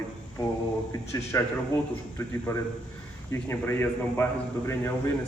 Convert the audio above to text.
Підчищати роботу, щоб тоді перед їхнім приїздом баги з удобренням винести.